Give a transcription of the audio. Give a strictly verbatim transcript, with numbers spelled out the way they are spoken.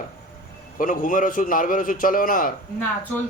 কোনো ঘুমের ওষুধ, নার্ভের ওষুধ চলে ওনার? না, চল।